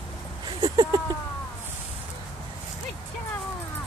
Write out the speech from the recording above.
Good job. Good job.